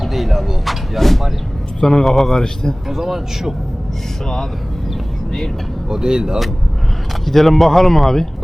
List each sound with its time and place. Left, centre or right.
0.0 s speech: centre
1.8 s a man's voice: left
2.0 s speech: centre
2.9 s speech: centre
5.9 s speech: right
7.3 s speech: centre